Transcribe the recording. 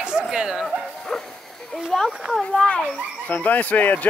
Together. In welke lijn? Sometimes we adjust.